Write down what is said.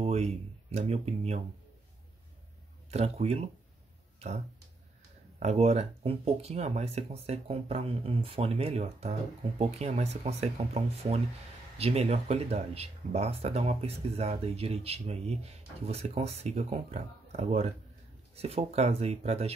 Foi, na minha opinião, tranquilo, tá? Agora, com um pouquinho a mais você consegue comprar um fone melhor, tá? Com um pouquinho a mais você consegue comprar um fone de melhor qualidade. Basta dar uma pesquisada aí direitinho aí que você consiga comprar. Agora, se for o caso aí para dar